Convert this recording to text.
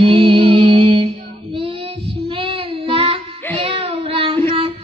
Bismillahirrahmanirrahim.